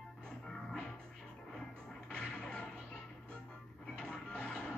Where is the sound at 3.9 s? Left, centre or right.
Centre.